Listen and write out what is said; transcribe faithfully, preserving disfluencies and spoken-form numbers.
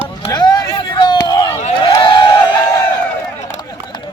Jai Sriram.